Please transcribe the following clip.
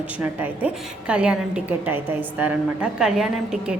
వచ్చినట్టయితే కళ్యాణం టికెట్ అయితే ఇస్తారనమాట. కళ్యాణం టికెట్.